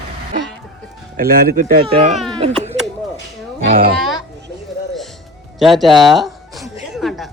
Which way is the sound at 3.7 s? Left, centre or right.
Right.